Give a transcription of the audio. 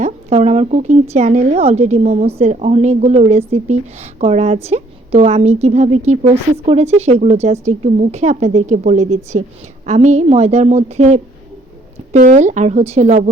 কারণ আমার কুকিং চ্যানেলে অলরেডি মোমোসের অনেকগুলো রেসিপি করা আছে। তো আমি কিভাবে কি প্রসেস করেছি সেগুলো জাস্ট একটু মুখে আপনাদেরকে বলে দিচ্ছি। আমি ময়দার মধ্যে তেল আর হচ্ছে লবণ।